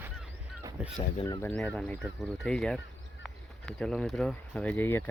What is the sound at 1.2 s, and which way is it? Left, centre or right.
Speech, centre.